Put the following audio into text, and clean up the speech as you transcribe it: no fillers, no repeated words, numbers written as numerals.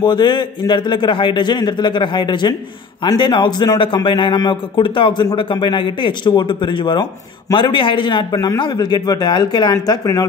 போது இந்த இடத்துல இருக்கிற ஹைட்ரஜன், இந்த இடத்துல இருக்கிற hydrogen and then ஆக்சிஜனோட combine ஆகி, நம்ம கொடுத்த ஆக்சிஜன் கூட கம்பைன் ஆகிட்டு H2O2 பிரிஞ்சு வரும். மறுபடியும் ஹைட்ரஜன் ஆட் பண்ணோம்னா we will get what? Alkyl anthraquinol.